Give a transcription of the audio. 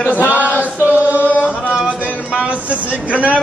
Amaravati నిర్మాణస్య శీఘ్రమేవ.